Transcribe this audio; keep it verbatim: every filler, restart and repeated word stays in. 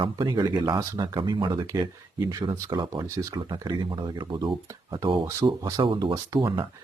ಕಂಪನಿಗಳಿಗೆ ಲಾಸನ್ನ ಕಮ್ಮಿ ಮಾಡೋದಕ್ಕೆ ಇನ್ಶೂರೆನ್ಸ್ಗಳ ಪಾಲಿಸೀಸ್ಗಳನ್ನು ಖರೀದಿ ಮಾಡೋದಾಗಿರ್ಬೋದು, ಅಥವಾ ಹೊಸ ಹೊಸ ಒಂದು ವಸ್ತುವನ್ನು.